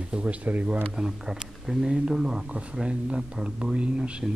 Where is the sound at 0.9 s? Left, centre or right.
Centre.